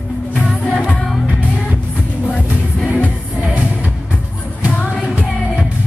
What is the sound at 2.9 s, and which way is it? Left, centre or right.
Music, right.